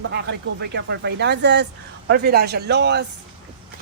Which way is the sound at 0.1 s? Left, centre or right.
Right.